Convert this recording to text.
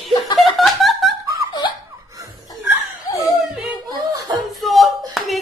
So.